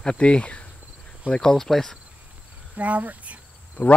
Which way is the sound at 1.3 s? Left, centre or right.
Centre.